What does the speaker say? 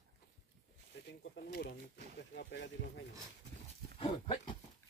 Você tem que encostar no murão, não precisa chegar a pegar de longe aí não.